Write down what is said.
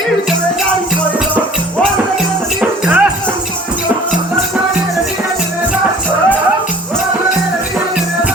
జమేదారి కోయిలో.